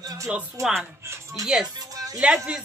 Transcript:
Plus one. Yes, ladies.